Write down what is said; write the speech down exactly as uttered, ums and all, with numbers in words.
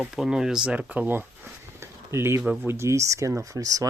Пропоную зеркало ліве водійське на Volkswagen.